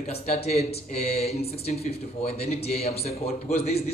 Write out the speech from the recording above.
Started in 1654, and then i-DA yamse court because there is this.